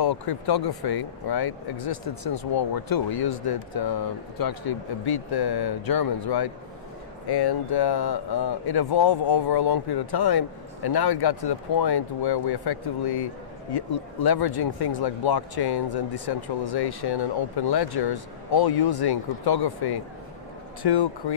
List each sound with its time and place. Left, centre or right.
0.0 s speech: left